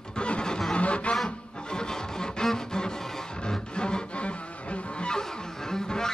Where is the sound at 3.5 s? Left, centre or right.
Left.